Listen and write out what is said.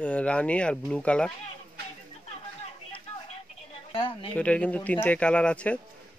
রানি আর blue colour. তো এটার কিন্তু তিনটে কালার আছে।